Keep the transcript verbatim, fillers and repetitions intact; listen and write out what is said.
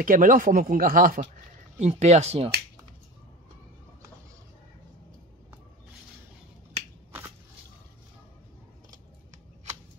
Aqui é a melhor forma com garrafa em pé assim, ó.